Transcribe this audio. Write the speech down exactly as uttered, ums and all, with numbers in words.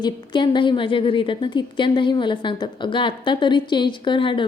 जितक्यांदाही माझ्या घरी येतात ना, तितक्यांदाही मला सांगतात, अगं आत्ता तरी चेंज कर हा डबा.